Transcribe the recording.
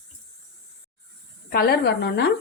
Colour வரணும்னா.